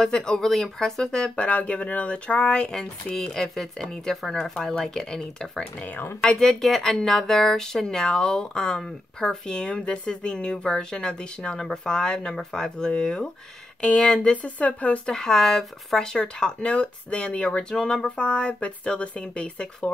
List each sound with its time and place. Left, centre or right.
0.0 s speech: centre
3.2 s speech: centre; by 15.0 s left
15.0 s speech: centre